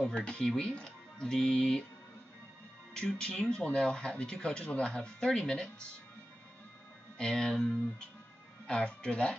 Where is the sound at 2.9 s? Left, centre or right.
Centre.